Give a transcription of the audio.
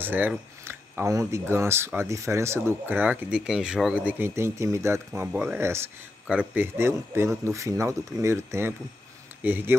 0, aonde Ganso, a diferença do craque, de quem joga, de quem tem intimidade com a bola é essa. O cara perdeu um pênalti no final do primeiro tempo, ergueu.